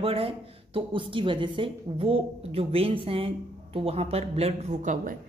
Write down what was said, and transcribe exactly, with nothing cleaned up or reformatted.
है, तो उसकी वजह से वो जो वेन्स हैं तो वहाँ पर ब्लड रुका हुआ है।